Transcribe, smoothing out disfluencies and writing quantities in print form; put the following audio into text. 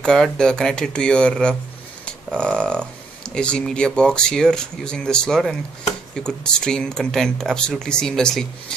Card connected to your HD media box here using this slot, and you could stream content absolutely seamlessly.